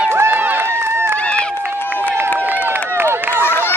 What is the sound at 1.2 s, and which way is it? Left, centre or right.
Run, left.